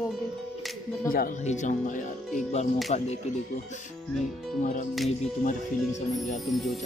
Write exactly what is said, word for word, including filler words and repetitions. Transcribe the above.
मतलब यार, रह जाऊंगा यार, एक बार मौका दे के देखो। मैं तुम्हारा मैं भी तुम्हारी फीलिंग समझ गया, तुम जो।